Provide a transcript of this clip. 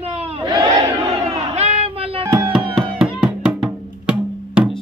Jai Mallanna.